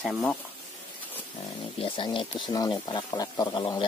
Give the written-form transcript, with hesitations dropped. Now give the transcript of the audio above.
Semok. Nah, ini biasanya itu senang nih para kolektor kalau ngeliat.